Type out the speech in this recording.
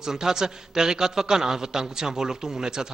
Գործընթացը տեղեկատվական անվտանգության ոլորտում ունեցած։